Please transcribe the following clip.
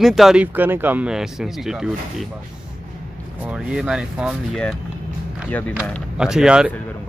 इतनी तारीफ करने कम है इस इंस्टीट्यूट की। और ये मैंने फॉर्म लिया है, ये अभी मैं अच्छा यार।